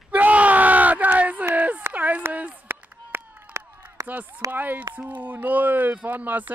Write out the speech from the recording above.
Ja, da ist es, da ist es. Das 2:0 von Marcel.